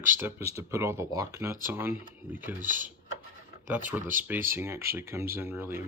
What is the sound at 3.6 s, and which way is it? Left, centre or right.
Speech, centre.